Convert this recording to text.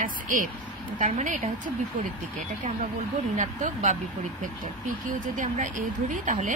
এ, তার মানে এটা হচ্ছে বিপরীত দিকে, এটাকে আমরা বলবো ঋণাত্মক বা বিপরীত vector. P Q যদি আমরা এ ধরি তাহলে।